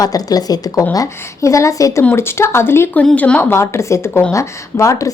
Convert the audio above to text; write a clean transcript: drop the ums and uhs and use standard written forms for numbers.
பாத்திரத்தில் சேர்த்துக்கோங்க. இதெல்லாம் சேர்த்து முடிச்சுட்டு அதுலேயே கொஞ்சமாக வாட்ரு சேர்த்துக்கோங்க. வாட்ரு.